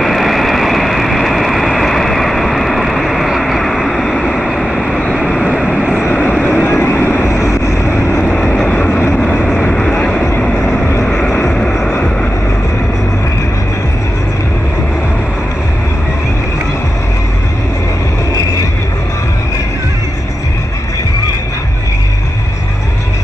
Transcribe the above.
(no speech)